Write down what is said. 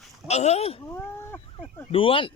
เออ ดูมัน